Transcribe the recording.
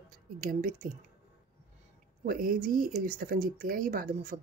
الجنب التاني. وادي اليوستفندي بتاعي بعد ما.